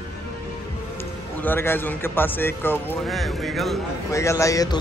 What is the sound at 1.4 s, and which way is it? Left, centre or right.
Speech, centre.